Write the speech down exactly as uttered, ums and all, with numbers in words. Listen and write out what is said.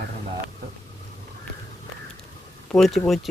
പൊളിച്ച് പൊളിച്ച്.